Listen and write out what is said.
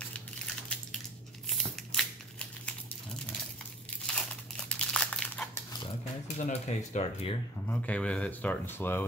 Okay, this is an okay start here. I'm okay with it starting slow.